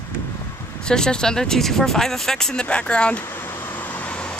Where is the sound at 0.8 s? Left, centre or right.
Centre.